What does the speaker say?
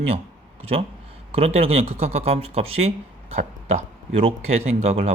그죠? 그런 때는 그냥 극한값과 함수값이 같다. 이렇게 생각을 하고.